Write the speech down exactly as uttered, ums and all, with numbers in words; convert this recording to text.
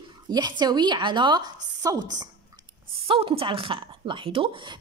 يحتوي على الصوت، الصوت نتاع الخاء. لاحظوا.